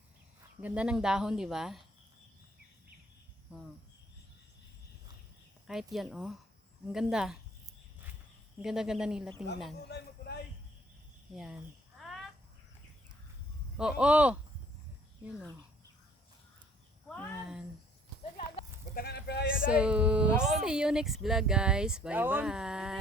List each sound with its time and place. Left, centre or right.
0.6 s speech: centre
5.6 s speech: centre
8.6 s speech: centre
9.8 s a sound: left
11.9 s a sound: centre
13.7 s speech: centre
17.1 s speech: centre
18.9 s speech: left
19.6 s speech: centre